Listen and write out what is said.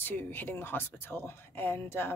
to hitting the hospital. And